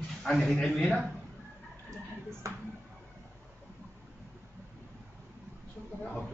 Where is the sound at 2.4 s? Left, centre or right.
Right.